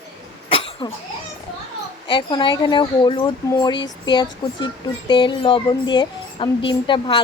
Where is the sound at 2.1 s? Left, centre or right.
Centre.